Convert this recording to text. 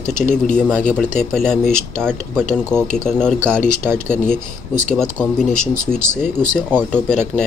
तो चलिए वीडियो में आगे बढ़ते हैं। पहले हमें स्टार्ट बटन को ओके करना है और गाड़ी स्टार्ट करनी है। उसके बाद कॉम्बिनेशन स्विच से उसे ऑटो पे रखना है।